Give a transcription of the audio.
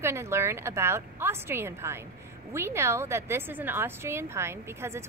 Going to learn about Austrian pine. We know that this is an Austrian pine because it's